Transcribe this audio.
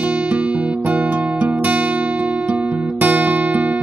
(no speech)